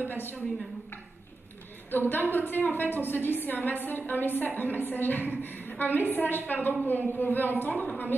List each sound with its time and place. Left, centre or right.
0.1 s a woman's voice: left
1.9 s a woman's voice: left